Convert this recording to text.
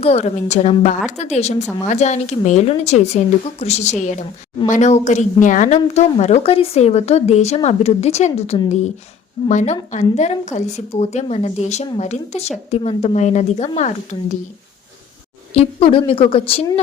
గౌరవించడం, భారతదేశం సమాజానికి మేలును చేసేందుకు కృషి చేయడం. మన ఒకరి జ్ఞానంతో మరొకరి సేవతో దేశం అభివృద్ధి చెందుతుంది. మనం అందరం కలిసిపోతే మన దేశం మరింత శక్తివంతమైనదిగా మారుతుంది. ఇప్పుడు మీకు ఒక చిన్న